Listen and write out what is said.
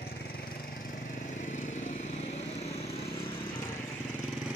(no speech)